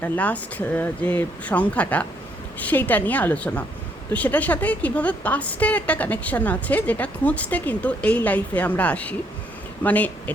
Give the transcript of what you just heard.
Last যে সংখ্যাটা সেইটা নিয়ে আলোচনা। তো সেটার সাথে কীভাবে পাস্টের একটা কানেকশান আছে, যেটা খুঁজতে কিন্তু এই লাইফে আমরা আসি। মানে।